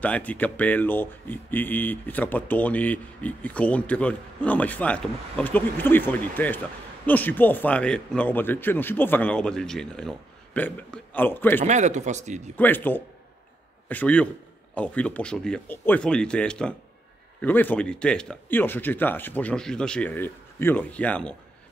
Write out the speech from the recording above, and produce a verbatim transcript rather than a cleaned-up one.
Tanti, Capello, i, i, i Trapattoni, i, i Conte, non ho mai fatto, ma, ma questo qui, questo qui è fuori di testa. Non si può fare una roba del, cioè non si può fare una roba del genere, no? Per, per, allora, questo, a me ha dato fastidio. Questo, adesso io, allora qui lo posso dire, o, o è fuori di testa, secondo me è fuori di testa. Io la società, se fosse una società seria, io lo richiamo.